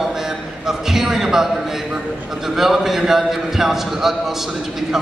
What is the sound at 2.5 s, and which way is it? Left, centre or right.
A man's voice, centre.